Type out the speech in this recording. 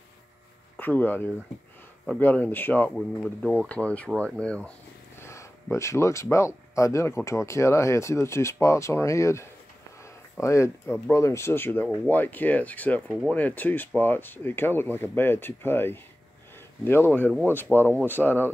Crew out here. I've got her in the shop with me with the door closed right now. But she looks about identical to a cat I had. See those two spots on her head? I had a brother and sister that were white cats, except for one had two spots. It kind of looked like a bad toupee. And the other one had one spot on one side.